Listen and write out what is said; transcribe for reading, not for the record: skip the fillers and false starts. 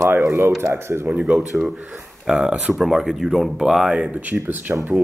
High or low taxes. When you go to a supermarket, you don't buy the cheapest shampoo.